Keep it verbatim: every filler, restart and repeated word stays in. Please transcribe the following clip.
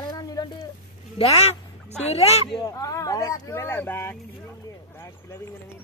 ഡാ, സൂര്യ. ബാക്കിലല്ലേ, ബാക്കിൽ ബാക്കിലതിങ്ങനെ.